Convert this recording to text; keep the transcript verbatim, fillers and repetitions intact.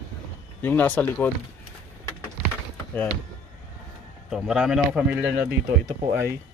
Yung nasa likod. Ayan. Ito, marami na akong familiar na dito. Ito po ay